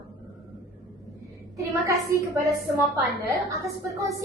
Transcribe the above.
Terima kasih kepada semua panel atas perkongsian.